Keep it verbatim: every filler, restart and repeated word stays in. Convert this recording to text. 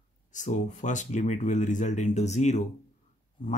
So first limit will result into zero.